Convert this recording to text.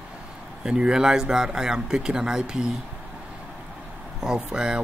And you realize that I am picking an IP of